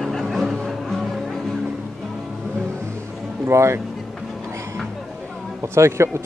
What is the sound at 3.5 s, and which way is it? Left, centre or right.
Speech, right.